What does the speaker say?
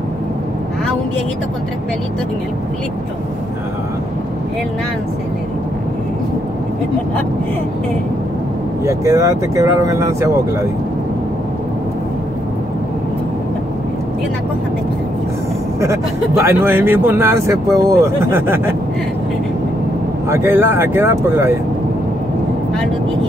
Ah, un viejito con tres pelitos en el culito. Ajá. El Nance, le digo. ¿Y a qué edad te quebraron el Nance a vos, Gladys? Y una cosa te... Va, no es el mismo Nance, pues vos. ¿A qué edad, pues, Gladys? A los